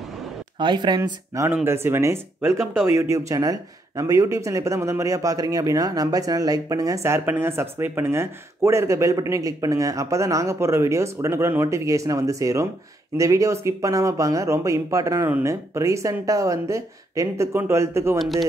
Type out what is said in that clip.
Hi friends, நான் உங்கள் Sivanesh. Welcome to our YouTube channel. நம்ம யூடியூப் சேனல் இப்போ தான் முதல் முறையாக பார்க்குறீங்க அப்படின்னா நம்ம சேனல் லைக் பண்ணுங்கள், ஷேர் பண்ணுங்கள், சப்ஸ்கிரைப் பண்ணுங்கள், கூட இருக்க பெல் பட்டனையும் கிளிக் பண்ணுங்கள். அப்போ தான் நாங்கள் போடுற வீடியோஸ் உடனுக்குடன் நோட்டிஃபிகேஷனை வந்து சேரும். இந்த வீடியோவை ஸ்கிப் பண்ணாமல் பாங்க, ரொம்ப இம்பார்ட்டண்டான ஒன்று. இப்போ ரீசெண்டாக வந்து 10த்துக்கும் 12த்துக்கும் வந்து